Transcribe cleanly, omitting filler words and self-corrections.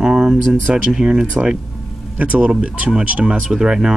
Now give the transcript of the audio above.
Arms and such in here, and it's like, it's a little bit too much to mess with right now.